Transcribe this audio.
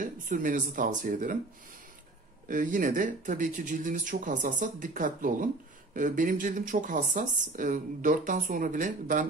Sürmenizi tavsiye ederim. Yine de tabii ki cildiniz çok hassassa dikkatli olun. Benim cildim çok hassas. 4'ten sonra bile ben